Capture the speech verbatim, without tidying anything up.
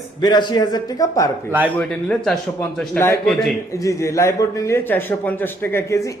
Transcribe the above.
বিরাশি হাজার টাকা per piece. Live ওয়েটে নিলে চারশো পঞ্চাশ টাকা কেজি। জি জি লাইভ ওয়েটে নিলে চারশো পঞ্চাশ টাকা কেজি।